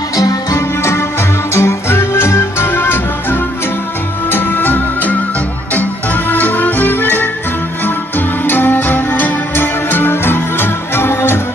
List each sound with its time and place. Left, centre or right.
0.6 s music: left
8.5 s music: left